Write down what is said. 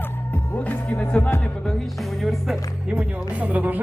Глухівський національний педагогічний університет імені Олександра.